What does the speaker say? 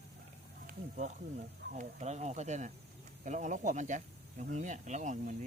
ขึ้นปอขึ้นเลยเอากำลังออกก็เต้นอ่ะกำลังออกแล้วขวบมันจ้ะอย่างหงเนี่ยกำลังออกเหมือน